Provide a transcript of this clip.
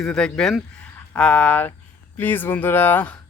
দেখবেন। আর প্লিজ বন্ধুরা।